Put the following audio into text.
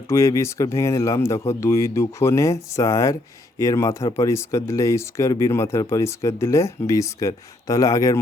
Two A B square ভেঙে নিলাম। দেখো, দুই দুগুণে চার, এর মাথার পর স্কোয়ার দিলে এ স্কোয়ার, বির মাথার পর স্কোয়ার দিলে বি স্কোয়ার। তাহলে আগের।